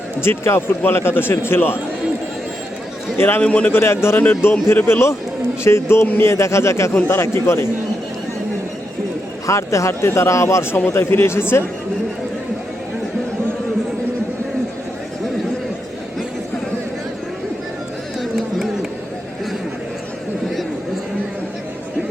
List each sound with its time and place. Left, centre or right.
0.2 s a man's voice: left
3.2 s a man's voice: left
3.4 s a man's voice: left
3.7 s a man's voice: left
9.5 s a man's voice: left
18.2 s a sound: centre